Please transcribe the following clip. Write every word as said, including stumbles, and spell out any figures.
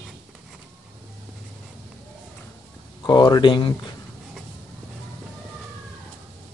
According.